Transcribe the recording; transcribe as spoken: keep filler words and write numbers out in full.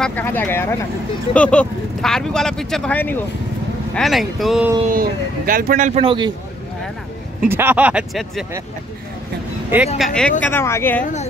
कहाँ जाएगा यार, है ना। तो धार्मिक वाला पिक्चर तो है नहीं वो, है नहीं तो गर्लफ्रेंड वर्लफ्रेंड होगी है ना। जाओ, अच्छा अच्छा, एक का, एक कदम आगे है।